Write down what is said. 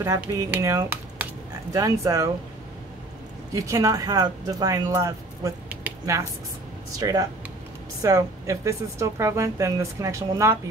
Would have to be, you know, donezo. You cannot have divine love with masks, straight up. So if this is still prevalent, then this connection will not be.